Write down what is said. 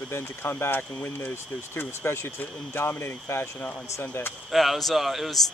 But then to come back and win those two, especially in dominating fashion on Sunday. Yeah, it was.